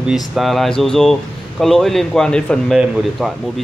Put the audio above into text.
Mobistar Live Jojo. Các lỗi liên quan đến phần mềm của điện thoại.